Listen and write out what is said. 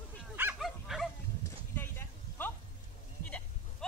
Ide, ide. Hopp! Ide.